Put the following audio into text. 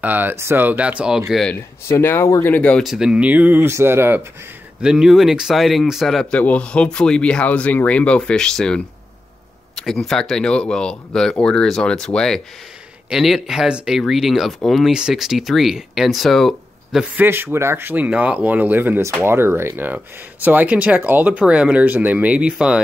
So that's all good. So now we're going to go to the new setup, the new and exciting setup that will hopefully be housing rainbowfish soon. In fact, I know it will. The order is on its way. And it has a reading of only 63. And so the fish would actually not want to live in this water right now. So I can check all the parameters and they may be fine.